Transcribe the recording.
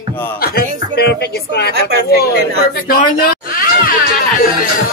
Perfect score. Ay, perfect din. Perfect. Score niya.